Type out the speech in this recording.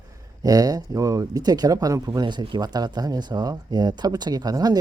예, 요 밑에 결합하는 부분에서 이렇게 왔다 갔다 하면서 예, 탈부착이 가능한데요.